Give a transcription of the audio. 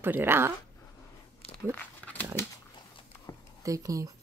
Put it up. Whoops, sorry. So you can